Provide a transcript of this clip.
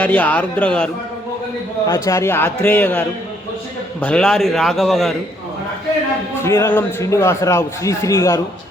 ఆరుద్ర గారు, ఆచార్య ఆత్రేయ గారు, బళ్ళారి రాఘవ గారు, శ్రీరంగం శ్రీనివాసరావు శ్రీశ్రీ గారు.